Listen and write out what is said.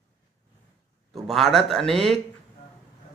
तो भारत अनेक।